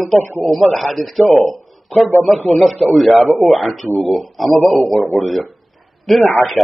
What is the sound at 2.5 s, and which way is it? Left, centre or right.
A man's voice, centre.